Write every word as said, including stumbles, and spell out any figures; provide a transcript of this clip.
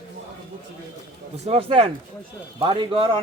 বুঝতে পারছেন? বাড়িঘর।